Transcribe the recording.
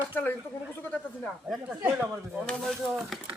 চালাই তো কোনো কিছু করতে পারছি না। একটা শৈল আমার।